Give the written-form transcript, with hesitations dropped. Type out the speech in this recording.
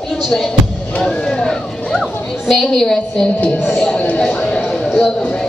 May he rest in peace.